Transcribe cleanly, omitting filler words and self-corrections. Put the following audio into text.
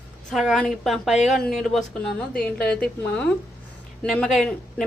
సగానికి పైగా నీళ్ళు పోసుకున్నాను. దీంట్లో అయితే ఇప్పుడు మనం నిమ్మకాయ.